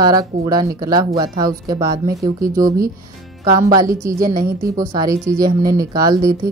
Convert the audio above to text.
सारा कूड़ा निकला हुआ था उसके बाद में, क्योंकि जो भी काम वाली चीज़ें नहीं थी वो सारी चीज़ें हमने निकाल दी थी।